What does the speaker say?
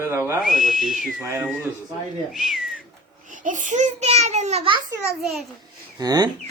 যাও গা, দেখো ফিস ফিস মায়েরা বলেছে। এই সুইচ দেওয়া না বাসি বাজে। হ্যাঁ।